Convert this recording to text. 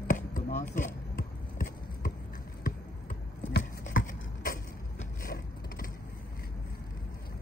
ちょっと回そう。ね。